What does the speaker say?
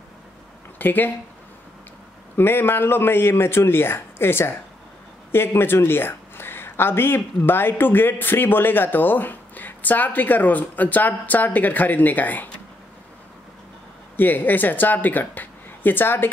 ठीक है। मैं मान लो मैं चुन लिया, ऐसा एक मैं चुन लिया। अभी by to get free बोलेगा तो चार टिकट रोज चार टिकट खरीदने का है। ये ऐसा चार टिकट, ये चार टिकट।